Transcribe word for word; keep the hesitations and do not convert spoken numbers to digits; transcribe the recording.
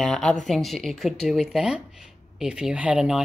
Now, other things you could do with that, if you had a nice